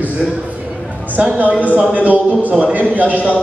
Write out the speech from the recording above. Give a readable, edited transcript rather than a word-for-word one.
Bizi. Senle aynı sahnede olduğum zaman hem yaştan